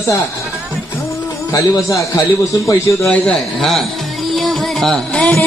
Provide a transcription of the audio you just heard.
बसा, खाली बसा, खाली बसून पैसे उधळायचे आहे. हा हा.